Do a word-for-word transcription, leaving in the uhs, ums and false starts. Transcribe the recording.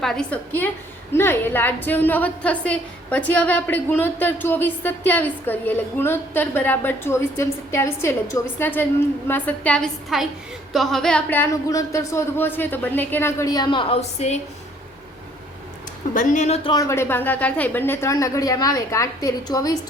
પાડી શકીએ નહીં, એટલે આઠ જેમ નવ જ થશે. પછી હવે આપણે ગુણોત્તર ચોવીસ સત્યાવીસ કરીએ, એટલે ગુણોત્તર બરાબર ચોવીસ જેમ સત્યાવીસ છે, એટલે ચોવીસના છેદમાં સત્યાવીસ થાય. તો હવે આપણે આનો ગુણોત્તર શોધવો છે, તો બંને કેના ઘડિયામાં આવશે? બંનેનો ત્રણ વડે ભાગાકાર થાય, બંને ત્રણના ઘડિયામાં આવે કે આઠ તેરી ચોવીસ.